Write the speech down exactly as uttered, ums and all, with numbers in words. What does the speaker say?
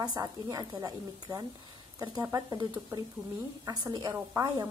Saat ini adalah imigran. Terdapat penduduk pribumi asli Eropa yang.